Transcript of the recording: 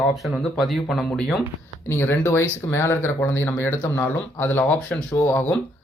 Option வந்து பதிவு பண்ண முடியும். நீங்கள் 2 வயசுக்கு மேலே இருக்கிற குழந்தைய நம்ம எடுத்தோம்னாலும் அதில் ஆப்ஷன் ஷோ ஆகும்.